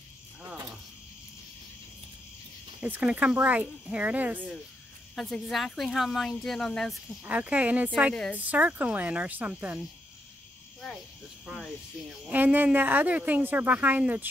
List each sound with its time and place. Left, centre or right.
2.8 s speech: centre
5.1 s speech: centre
7.2 s speech: right
11.4 s speech: centre
12.3 s speech: right